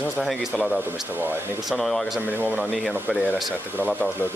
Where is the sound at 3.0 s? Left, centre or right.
Centre.